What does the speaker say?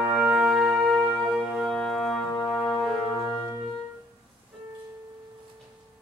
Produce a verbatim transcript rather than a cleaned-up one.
(no speech)